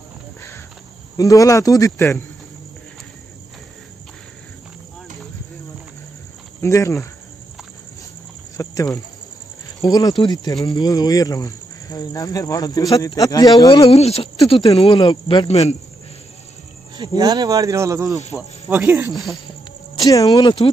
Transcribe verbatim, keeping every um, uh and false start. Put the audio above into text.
ಒಂದು ಓಲ ತೂದಿತ್ತೇನ್ ಒಂದೇರ್ನ ಸತ್ಯವನ್ ಓಲ ತೂದಿತ್ತೇನೆ ಒಂದು ಓಲ ಓಯರ್ನ ಸತ್ಯ ಓಲ ಒಂದು ಸತ್ಯ ತೂತೇನು ಓಲ ಬ್ಯಾಟ್ಮ್ಯಾನ್ ಯಾರೇ ಮಾಡಿದಿರ ಓಲ ತೂದುಪ್ಪ ಛೇ ಓಲ ತೂ.